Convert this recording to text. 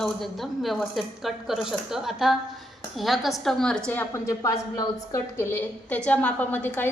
Blouse एकदम व्यवस्थित cut करू शकतो. आता ह्या कस्टमरचे आपण जे 5 ब्लाऊज कट केले त्याच्या मापामध्ये काही.